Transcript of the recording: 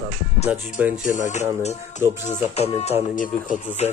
Na dziś będzie nagrany, dobrze zapamiętany, nie wychodzę ze